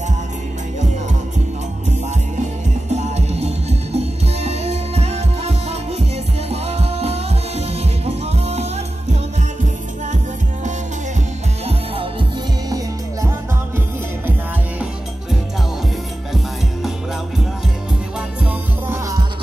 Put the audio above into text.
ไม่ยอมห่างน้องไป ไกล แล้วคำของพี่เสียงอ่อนพี่คงอ่อนเที่ยวงานสงกรานต์เดือน อยากเข้าเดือนยี่แล้วน้องนี่พี่ไปไหนหรือเจ้าไปมีแฟนใหม่เรามีใครในวันสงกรานต์